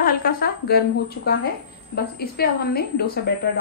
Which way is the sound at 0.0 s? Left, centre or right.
Left.